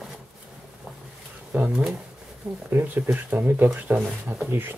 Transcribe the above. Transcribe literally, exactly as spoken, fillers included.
Штаны. Ну, в принципе, штаны как штаны. Отлично.